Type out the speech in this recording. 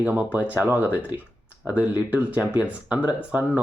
ಗಮಪ ಚಾಲೂ ಆಗತೈತ್ರಿ. ಅದು ಲಿಟಲ್ ಚಾಂಪಿಯನ್ಸ್ ಅಂದ್ರೆ ಸಣ್ಣ.